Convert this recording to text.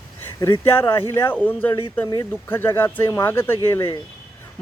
रित्या राहिल्या ओंजळीत मी दुःख जगाचे मागत गेले.